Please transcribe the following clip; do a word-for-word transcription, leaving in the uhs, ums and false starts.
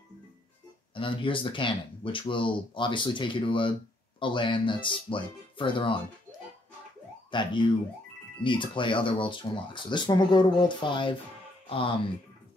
And then here's the cannon, which will obviously take you to a, a land that's, like, further on that you need to play other worlds to unlock. So this one will go to World five. Um,